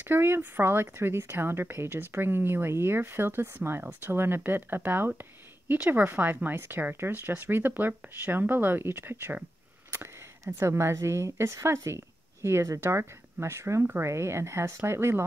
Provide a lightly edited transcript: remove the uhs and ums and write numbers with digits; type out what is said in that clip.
Scurry and frolic through these calendar pages, bringing you a year filled with smiles. To learn a bit about each of our five mice characters, just read the blurb shown below each picture. And so Muzzy is fuzzy. He is a dark mushroom gray and has slightly